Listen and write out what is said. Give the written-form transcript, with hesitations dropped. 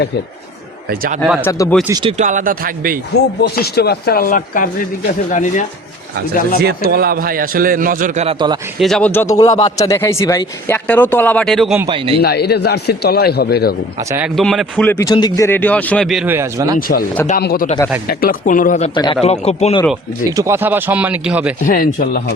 দেখেন। ভাই, জাত বাচ্চার তো বৈশিষ্ট্য একটু আলাদা থাকবেই। খুব বৈশিষ্ট্য বাচ্চার, আল্লাহ কার দিকে আছে জানি না। আচ্ছা, যে তলা ভাই আসলে নজর কাড়া তলা। এ যাবৎ যতগুলা বাচ্চা দেখাইছি ভাই, একটারও তলা বাট এরকম পাই নাই। না, এটা জার্সির তলাই হবে এরকম। আচ্ছা, একদম মানে ফুলে পিছন দিক দিয়ে রেডি হওয়ার সময় বের হয়ে আসবে না? ইনশাল্লাহ। আচ্ছা, দাম কত টাকা থাকবে? 1,15,000 টাকা। 1,15,000। জি। একটু কথা বা সম্মান কি হবে? হ্যাঁ, ইনশাল্লাহ হবে।